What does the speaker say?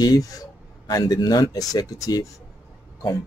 And the non-executive.